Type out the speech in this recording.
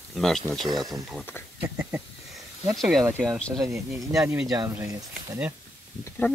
Masz na czuja tą płotkę. Znaczy ja zaciąłem szczerze, nie wiedziałem, że jest, to nie? To prawie.